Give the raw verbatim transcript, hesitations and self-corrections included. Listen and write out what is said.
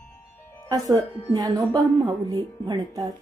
असं ज्ञानोबा माऊली म्हणतात.